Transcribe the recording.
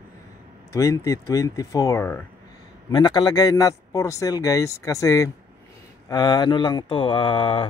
2024. May nakalagay not for sale guys kasi ano lang to,